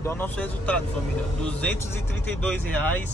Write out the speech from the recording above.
Dá o nosso resultado, família. R$ 232.